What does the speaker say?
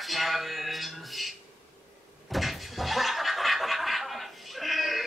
Challenge.